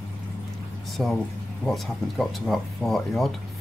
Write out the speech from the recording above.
So what's happened, it's got to about 40 odd.